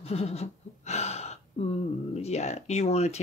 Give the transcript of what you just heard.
Yeah, you want to